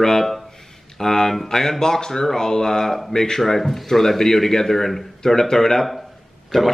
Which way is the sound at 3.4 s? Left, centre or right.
Centre.